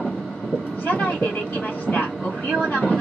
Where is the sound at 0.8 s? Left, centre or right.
Left.